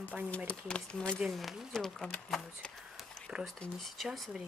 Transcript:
Компании Mary Kay я сниму отдельное видео как-нибудь. Просто не сейчас время.